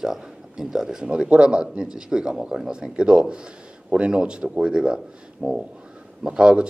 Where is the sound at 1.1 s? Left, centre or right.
Right.